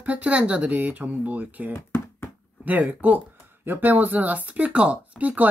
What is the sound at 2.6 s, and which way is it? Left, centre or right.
Speech, right.